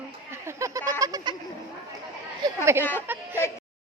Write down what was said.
ไม่รู้